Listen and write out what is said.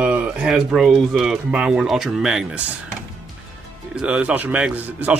Hasbro's Combined Wars Ultra Magnus. This Ultra Magnus.